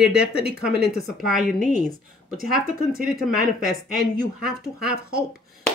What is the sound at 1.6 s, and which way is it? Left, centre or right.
Speech, right.